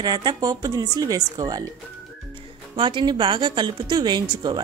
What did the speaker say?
తర్వాత పోపు దినుసులు వేసుకోవాలి. వాటిని బాగా కలుపుతూ వేయించుకోవాలి.